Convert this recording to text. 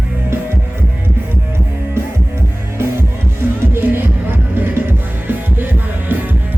เดี๋ยวเนี่ยว่าน้ำแข็งนี่มา